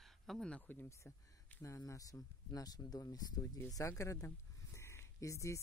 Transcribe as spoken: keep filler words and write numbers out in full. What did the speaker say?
А мы находимся на нашем, в нашем доме студии за городом. И здесь